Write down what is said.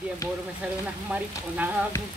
Bien, boro, me salen unas mariconadas.